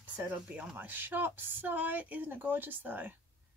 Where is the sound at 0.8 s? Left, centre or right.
Right.